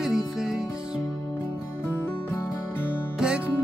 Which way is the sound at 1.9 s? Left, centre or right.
Left.